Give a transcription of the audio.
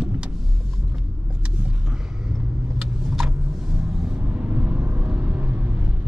(no speech)